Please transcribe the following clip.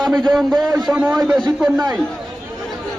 আমি জঙ্গল, সময় বেশিক্ষণ নাই।